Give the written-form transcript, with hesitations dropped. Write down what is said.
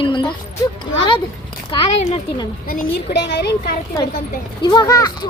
ಮುಂದೆ. ಖಾರ ಏನಾರು ತಿನ್ನೋಣ. ನನಗೆ ನೀರು ಕುಡಿಯಂಗಾದ್ರೆ ಹಿಂಗೆ ಖಾರ ತಿನ್ಬೇಕಂತೆ. ಇವಾಗ.